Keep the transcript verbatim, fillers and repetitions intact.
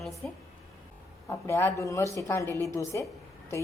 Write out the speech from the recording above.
છે. આપણે આદુ મરચી ખાંડી લીધું છે. તો.